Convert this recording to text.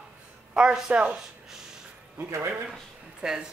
R Celsius. Okay, wait, wait. It says.